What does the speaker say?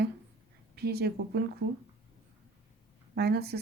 b제곱은 9, 마이너스.